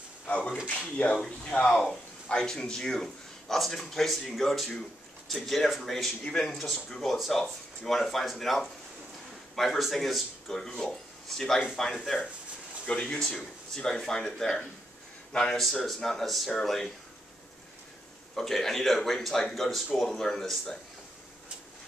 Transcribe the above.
Wikipedia, WikiHow, iTunes U, lots of different places you can go to to get information, even just Google itself. If you want to find something out, my first thing is go to Google, see if I can find it there. Go to YouTube, see if I can find it there. Not necessarily, okay, I need to wait until I can go to school to learn this thing.